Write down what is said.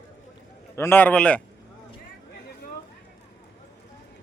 రెండు 6 పళ్ళే.